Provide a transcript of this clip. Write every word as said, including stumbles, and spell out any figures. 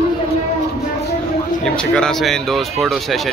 यम करान सैन दोस्त photo session.